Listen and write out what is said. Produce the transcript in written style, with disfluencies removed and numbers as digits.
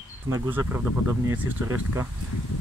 Tu na górze prawdopodobnie jest jeszcze resztka.